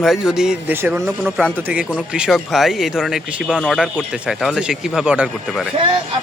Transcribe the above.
ভাই, যদি দেশের অন্য কোনো প্রান্ত থেকে কোনো কৃষক ভাই এই ধরনের কৃষি বাহন অর্ডার করতে চায়, তাহলে সে কিভাবে অর্ডার করতে পারে? সে।